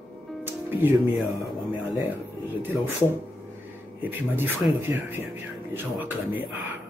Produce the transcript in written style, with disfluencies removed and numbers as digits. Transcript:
Puis je mets ma main en l'air, j'étais là au fond. Et puis il m'a dit, frère, viens, viens, viens. Les gens ont acclamé, ah.